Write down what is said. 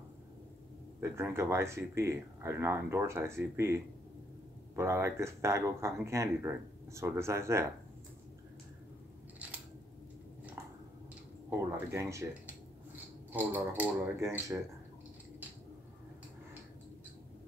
The drink of ICP. I do not endorse ICP, but I like this Faygo cotton candy drink. So does Isaiah. Whole lot of gang shit. Whole lot of gang shit.